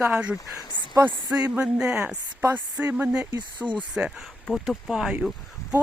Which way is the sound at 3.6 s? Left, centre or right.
Centre.